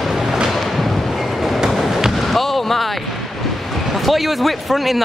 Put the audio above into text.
Oh my. I thought you was whip fronting that.